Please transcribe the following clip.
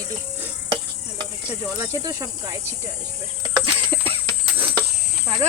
তাহলে অনেকটা জল আছে তো, সব গায়ে ছিটে আসবে। পারো।